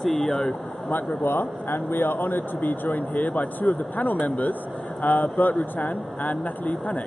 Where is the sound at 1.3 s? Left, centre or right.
Left.